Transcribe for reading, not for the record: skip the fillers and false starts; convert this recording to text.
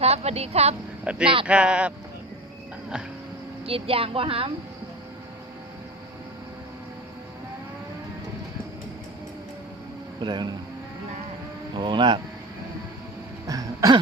ครับสวัสดีครับ สวัสดีครับ กรีดยางบ่หำ ผู้ใดกันนะโอ้นาค